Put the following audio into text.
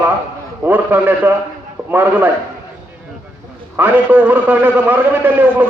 वर चढण्याचा मार्ग नाही आणि तो वर चढण्याचा मार्ग बी त्यांनी उपलब्ध.